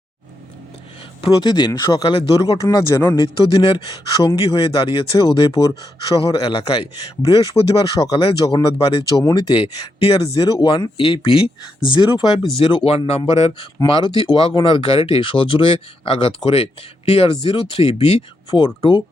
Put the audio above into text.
প্রতিদিন সকালে দুর্ঘটনা যেন নিত্যদিনের সঙ্গী হয়ে দাঁড়িয়েছে উদয়পুর শহর এলাকায়। বৃহস্পতিবার সকালে জগন্নাথ বাড়ির চৌমুহনীতে TR 01 AP 0501 নম্বরের মারুতি ওয়াগনার গাড়িটি সজোরে আঘাত করে TR 03 B 42।